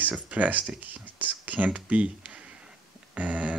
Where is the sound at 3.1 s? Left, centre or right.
Right.